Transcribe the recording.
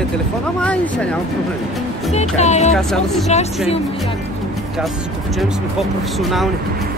Телефона, ама ай, сега няма проблем. Все тая, така сега да се закопчем. Така да се закопчем, сме по-професионални.